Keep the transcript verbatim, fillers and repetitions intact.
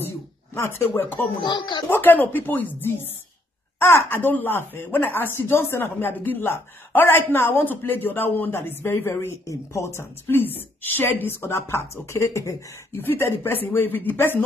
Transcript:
Now take welcome. What kind of people is this? Ah, I don't laugh. Eh? When I ask, she just send her for me, I begin laugh. All right, now I want to play the other one that is very, very important. Please share this other part, okay? If you tell the person, if the person.